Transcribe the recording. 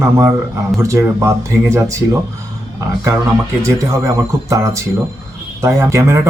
আমার ধৈর্যের বাঁধ ভেঙে যাচ্ছিল, কারণ আমাকে যেতে হবে, আমার খুব তাড়া ছিল। তাই আমি ক্যামেরাটা